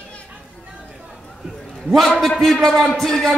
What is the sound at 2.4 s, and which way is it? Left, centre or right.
Speech, centre.